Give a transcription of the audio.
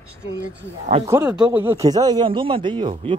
아니, 그래도 되고, 이거 계좌에 그냥 넣으면 돼요. 이거.